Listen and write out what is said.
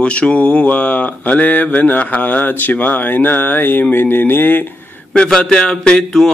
יהושע, על אבן אחת שבעה עיניים הנני מפתח פיתוח.